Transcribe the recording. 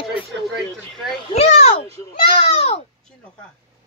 Tracer, tracer, tracer. No! No! Sino ka?